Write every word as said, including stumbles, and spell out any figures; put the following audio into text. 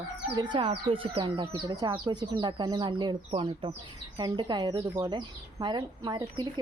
ഇതൊരു ചാക്ക് വെച്ചിട്ടാണ് ഉണ്ടാക്കിയിട്ടുള്ളത്. ചാക്ക് വെച്ചിട്ടുണ്ടാക്കാൻ നല്ല എളുപ്പമാണ് കേട്ടോ. രണ്ട് കയറ് ഇതുപോലെ മരം മരത്തിൽ.